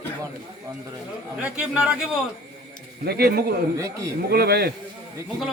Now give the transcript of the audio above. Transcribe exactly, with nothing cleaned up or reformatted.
রেকিব না রাকিবুল? নাকি মুকুল মুকুল ভাই। মুকুল।